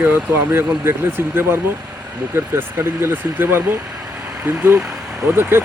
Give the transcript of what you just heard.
হয়তো আমি এখন দেখলে চিনতে পারবো, মুখের ফেস কাটিং গেলে চিনতে পারবো, কিন্তু ওদেরকে।